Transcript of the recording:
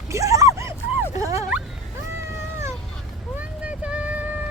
도망가자.